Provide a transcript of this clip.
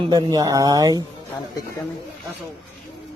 Number niya ay Antik kami. Kaso,